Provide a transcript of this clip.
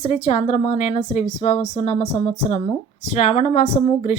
శ్రీ చాంద్రమానేన శ్రీ విశ్వావసునామ సంవత్సరము శ్రావణ మాసము.